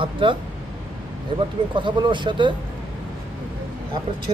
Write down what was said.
হাতটা। এবার তুমি কথা বলো ওর সাথে। আপনার ছেলে।